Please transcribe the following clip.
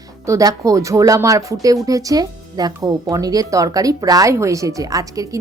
তো দেখো ঝোল আমার ফুটে উঠেছে, দেখো পনিরের তরকারি প্রায় হয়ে এসেছে। আজকের।